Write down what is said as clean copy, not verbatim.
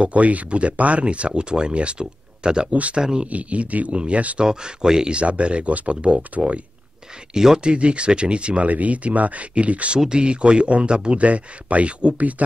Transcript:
Kojih bude parnica u tvojem mjestu, tada ustani i idi u mjesto koje izabere Gospod Bog tvoj. I otidi k svećenicima Levitima ili k sudiji koji onda bude, pa ih upita.